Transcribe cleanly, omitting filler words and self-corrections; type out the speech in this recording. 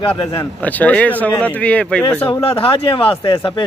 کر ݙیسن۔ اچھا، اے سہولت وی ہے پئی۔ اے سہولت حاجیاں واسطے ہے۔